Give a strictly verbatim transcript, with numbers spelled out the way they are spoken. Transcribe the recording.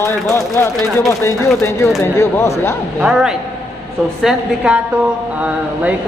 Okay, boss. Thank you, boss. Thank you, thank you, thank you, boss. Yan. Alright. So, Saint Decato, uh, like.